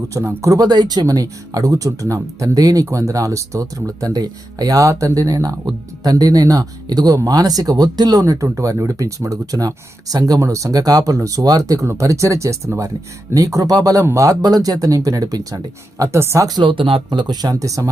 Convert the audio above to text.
అడుగుచున్నాం. కృప దయచేయమని అడుగుచుంటున్నాం. తండ్రి నీకు వందనాలు, స్తోత్రములు తండ్రి. అయా తండ్రినైనా ఇదిగో మానసిక ఒత్తిడిలో ఉన్నటువంటి వారిని విడిపించమడుగుచున్నాం. సంఘమును, సంఘ కాపలను, సువార్థికులను, పరిచర్య చేస్తున్న వారిని నీ కృపాబలం, ఆత్మబలం చేత నింపి నడిపించండి. అత్త సాక్షులు అవుతున్న ఆత్మలకు శాంతి.